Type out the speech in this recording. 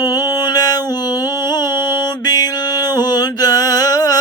بالهدى.